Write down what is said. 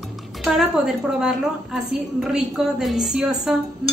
Para poder probarlo así rico, delicioso.